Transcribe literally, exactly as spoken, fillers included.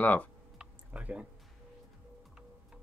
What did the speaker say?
Love. Okay.